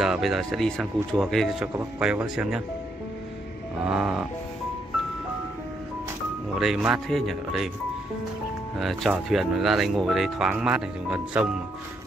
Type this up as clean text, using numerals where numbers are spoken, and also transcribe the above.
Bây giờ sẽ đi sang khu chùa kia cho các bác quay các bác xem nhé. Đó. Ngồi đây mát thế nhỉ, ở đây chở thuyền ra đây ngồi ở đây thoáng mát này, gần sông.